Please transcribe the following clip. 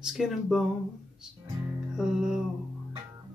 Skin and bones, hello.